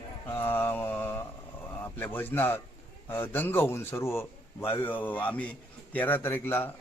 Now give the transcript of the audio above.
आपल्या भजनात दंग होऊन सर्व भावी आम्ही 13 तारीखला.